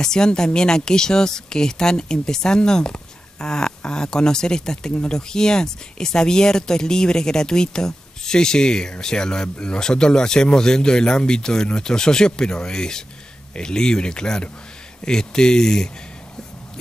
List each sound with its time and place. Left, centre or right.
0.0 s speech: centre